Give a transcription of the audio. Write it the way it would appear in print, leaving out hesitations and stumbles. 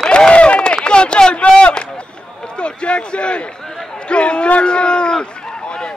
Go, Jackson! Let's go, Jackson! Let's go, Jackson!